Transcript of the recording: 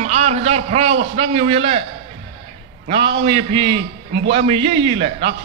2008 wa sdang i u yaleh. Nga ong ya phi, ym pu em i ye i leh, dang.